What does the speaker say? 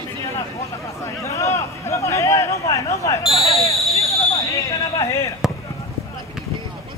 Não, não vai, não vai, não vai. Fica na barreira.